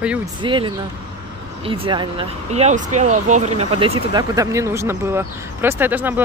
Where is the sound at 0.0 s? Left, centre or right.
Centre.